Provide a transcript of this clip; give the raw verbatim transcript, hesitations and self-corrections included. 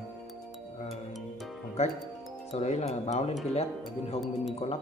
uh, khoảng cách. Sau đấy là báo lên cái led ở bên hông bên mình có lắp.